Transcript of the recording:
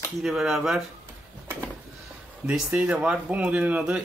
Ile beraber desteği de var. Bu modelin adı.